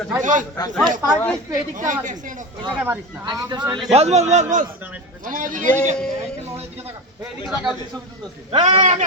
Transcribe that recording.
ওই পার্টি এদিকটা মারিস, এই জায়গায় মারিস না। বস বস বস বস।